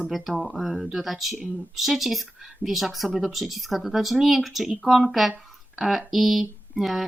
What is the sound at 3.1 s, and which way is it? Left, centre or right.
Speech, centre.